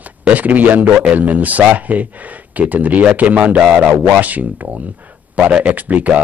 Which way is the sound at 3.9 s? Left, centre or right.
Right.